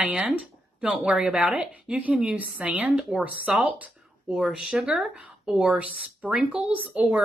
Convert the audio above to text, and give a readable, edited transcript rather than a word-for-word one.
Sand, don't worry about it. You can use sand or salt or sugar or sprinkles or